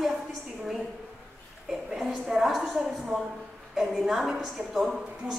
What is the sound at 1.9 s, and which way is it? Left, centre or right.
A woman's voice, centre.